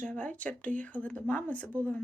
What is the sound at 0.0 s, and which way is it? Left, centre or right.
Speech, left.